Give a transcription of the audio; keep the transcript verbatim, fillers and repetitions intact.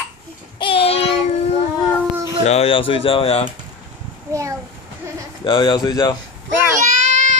要要睡觉呀。不要。要要睡觉。不要。